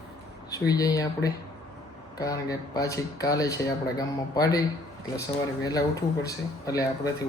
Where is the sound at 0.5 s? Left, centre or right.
Centre.